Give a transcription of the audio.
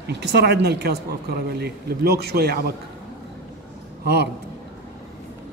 انكسر عندنا ال cusp of Carabelli، ال block شوي عبك hard.